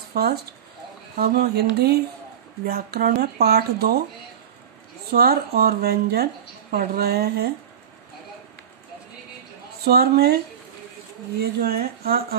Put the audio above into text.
First. हम हिंदी व्याकरण में पाठ 2 स्वर और व्यंजन पढ़ रहे हैं। स्वर में ये जो है अ।